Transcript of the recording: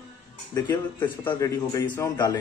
देखिए तेजपत्ता रेडी हो गई, इसमें हम डालेंगे।